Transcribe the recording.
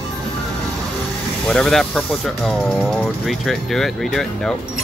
Whatever that purple, oh, do it, redo it, nope.